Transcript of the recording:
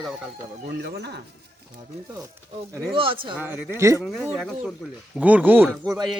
কি? গুড় গুড়।